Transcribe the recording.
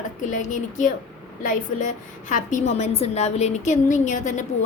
നടക്കില്ല, എനിക്ക് ലൈഫിൽ ഹാപ്പി മൊമെൻറ്റ്സ് ഉണ്ടാവില്ല, എനിക്കെന്നും ഇങ്ങനെ തന്നെ.